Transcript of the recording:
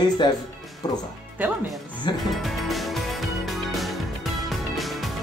Deve provar. Pelo menos.